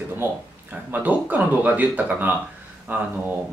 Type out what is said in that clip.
けども、はい、まあ、どっかの動画で言ったかな、